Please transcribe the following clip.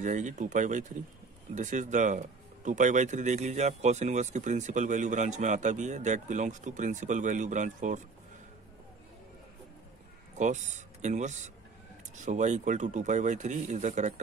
जाएगी 2 pi by 3। This is the 2 pi by 3। देख लीजिए आप, कॉस इनवर्स की principal value branch में आता भी है, that belongs to principal value branch for cos inverse. So y equal to 2 pi by 3 is the correct।